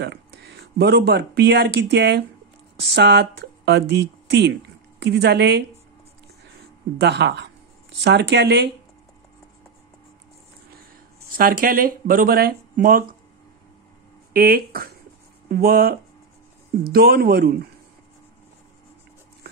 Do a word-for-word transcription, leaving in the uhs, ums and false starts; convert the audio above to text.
बरोबर P R किती आहे? सात अधिक तीन किती झाले? दहा. सारखे आले, सारखे आले, बरोबर आहे. मग एक व दोन वरून.